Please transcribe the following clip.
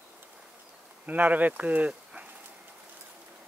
なるべく。